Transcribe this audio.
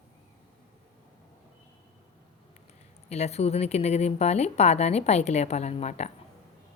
ఇలా సూదిని కిందకి దింపాలి, పాదాన్ని పైకి లేపాలన్నమాట.